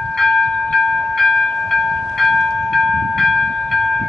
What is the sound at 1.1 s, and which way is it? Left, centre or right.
Train, centre.